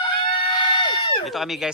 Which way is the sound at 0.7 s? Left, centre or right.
Centre.